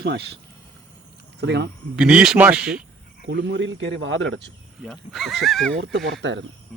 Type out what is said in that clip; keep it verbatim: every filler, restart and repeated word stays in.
മാഷ്, ശ്രദ്ധിക്കണം. ബിനീഷ് മാഷ്. കുളിമുറിയിൽ കയറി വാതിലടച്ചു, പക്ഷെ തോർത്ത് പുറത്തായിരുന്നു.